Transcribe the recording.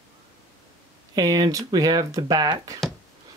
And we have the back.